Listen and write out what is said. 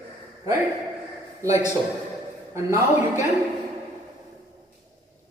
Right? Like so. And now you can